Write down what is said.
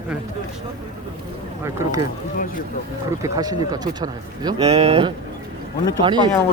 네. 아, 그렇게 가시니까 좋잖아요. 그죠? 네. 어느 쪽 아니, 방향으로.